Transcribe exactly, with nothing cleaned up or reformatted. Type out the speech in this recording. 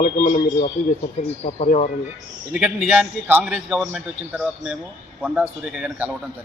వాళ్ళకి ఏమన్నా మీరు అప్పీల్ చేస్తారు సార్ ఈ పర్యావరణంలో? ఎందుకంటే నిజానికి కాంగ్రెస్ గవర్నమెంట్ వచ్చిన తర్వాత మేము కొండా సురేఖ గారిని కలవడం జరిగింది.